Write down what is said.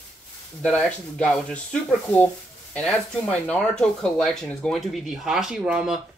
that I actually got, which is super cool and adds to my Naruto collection, is going to be the Hashirama.